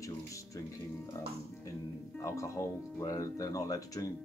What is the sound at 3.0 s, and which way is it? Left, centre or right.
Speech, left.